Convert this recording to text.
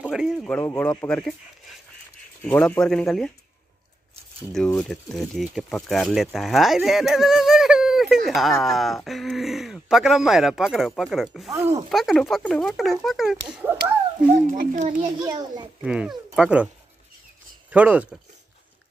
पकड़िए, गोड़वा गोड़वा पकड़ के, गोड़ा पकड़ के निकालिए। दूर तोरी के पकड़ लेता है। हाय रे रे रे रे। हाँ पकड़ो मायरा, पकड़ो पकड़ो पकड़ो पकड़ो पकड़ो पकड़ो। पकड़ो, छोड़ो उसको।